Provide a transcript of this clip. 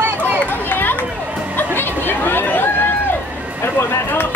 Attaboy, Matt Dog.